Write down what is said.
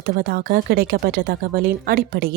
நடத்துவதாக கிடைக்கப்பெற்ற தகவலின் அடிப்படையில்.